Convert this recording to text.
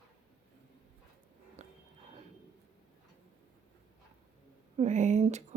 వేయించుకో.